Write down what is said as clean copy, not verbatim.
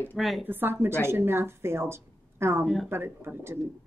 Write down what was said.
Right. The Sockmatician math failed, but it didn't.